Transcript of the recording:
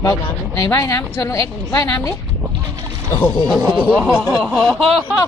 บอกไหนว่ายน้ำชวนลุงเอ็กซ์ว่ายน้ำดิ โอ้โห โอ้โห